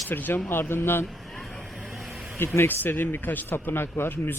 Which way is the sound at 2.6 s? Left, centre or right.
Left.